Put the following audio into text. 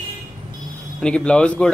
మనకి బ్లౌజ్ కూడా.